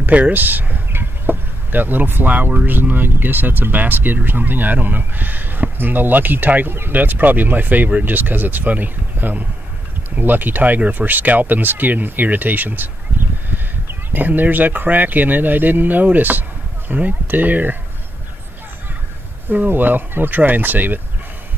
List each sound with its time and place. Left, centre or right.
0.0 s speech: right
19.5 s speech: right